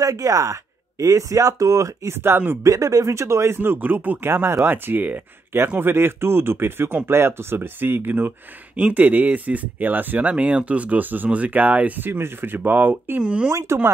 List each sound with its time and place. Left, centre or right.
0.0 s speech: right
2.0 s speech: right
2.6 s speech: right
12.1 s speech: right
13.2 s speech: centre
13.5 s speech: right